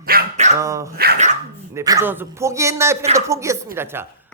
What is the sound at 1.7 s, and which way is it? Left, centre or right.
A man's voice, centre.